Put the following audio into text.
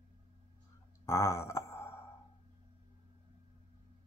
Ah.